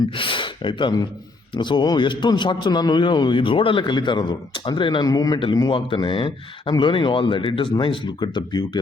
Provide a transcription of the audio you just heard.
ಆಯಿತಾ? ಸೊ ಎಷ್ಟೊಂದು ಶಾರ್ಟ್ಸು ನಾನು ಈ ರೋಡಲ್ಲೇ ಕಲಿತಾ ಇರೋದು. ಅಂದರೆ ನಾನು ಮೂವ್ಮೆಂಟಲ್ಲಿ ಮೂವ್ ಆಗ್ತಾನೆ. I am learning all that. It is nice. Look at the beauty.